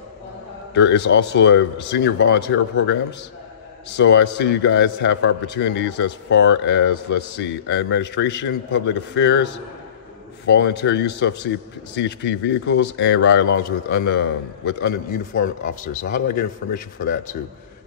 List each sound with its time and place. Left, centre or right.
0.7 s a man's voice: left